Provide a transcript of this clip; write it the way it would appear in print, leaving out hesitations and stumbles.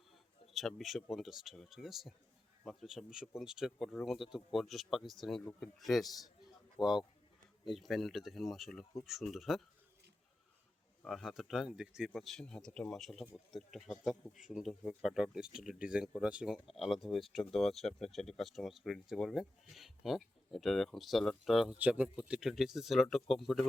2650 টাকা, ঠিক আছে? মাত্র 2650 টাকা কটনের মধ্যে এত গর্জাস পাকিস্তানি লুকের ড্রেস। ওয়াও, এই প্যানেলটা দেখেন মাশাআল্লাহ খুব সুন্দর। হ্যাঁ, আর হাতাটা দেখতেই পাচ্ছেন, হাতাটা মাশাআল্লাহ প্রত্যেকটা হাতা খুব সুন্দরভাবে কাট আউট স্টাইলের ডিজাইন করা আছে এবং আলাদাভাবে স্টোন দেওয়া আছে, আপনার চাইলে কাস্টমাইজ করে নিতে পারবেন। হ্যাঁ, এটার এখন স্যালাডটা হচ্ছে আপনার প্রত্যেকটা ড্রেসের স্যালাডটা কমফোর্টেবল।